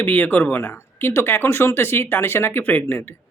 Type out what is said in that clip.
বিয়ে করব না, কিন্তু এখন শুনতেছি তানিশা নাকি প্রেগনেন্ট।